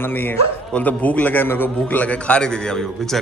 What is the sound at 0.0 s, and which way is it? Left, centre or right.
A man's voice, centre.